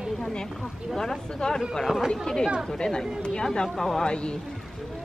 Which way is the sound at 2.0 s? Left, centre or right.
Centre.